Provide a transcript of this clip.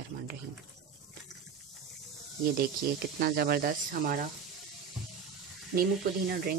ये देखिए कितना ज़बरदस्त हमारा नींबू पुदीना ड्रिंक।